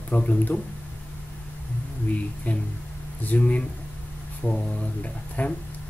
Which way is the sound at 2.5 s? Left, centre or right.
Left.